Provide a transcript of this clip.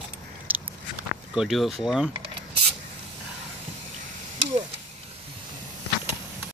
Go do it for him.